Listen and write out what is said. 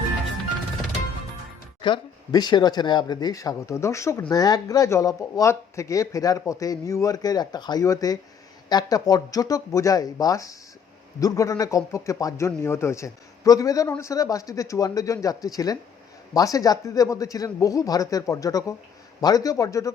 নমস্কার, বিশ্বের রচনায় আপনাদের স্বাগত। দর্শক, নায়াগ্রা জলপ্রপাত থেকে ফেরার পথে নিউ ইয়র্কের একটা হাইওয়েতে একটা পর্যটক বোঝাই বাস দুর্ঘটনায় কমপক্ষে 5 জন নিহত হয়েছেন। প্রতিবেদন অনুসারে বাসটিতে 54 জন যাত্রী ছিলেন। বাসে যাত্রীদের মধ্যে ছিলেন বহু ভারতের পর্যটকও। ভারতীয় পর্যটক।